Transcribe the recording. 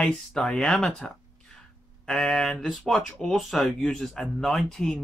Case diameter. And this watch also uses a 19